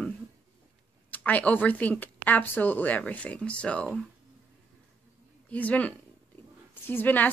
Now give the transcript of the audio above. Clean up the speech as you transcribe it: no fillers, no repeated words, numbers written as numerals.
I overthink absolutely everything. So he's been